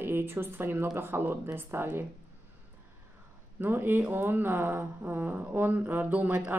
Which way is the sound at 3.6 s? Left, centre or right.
Right.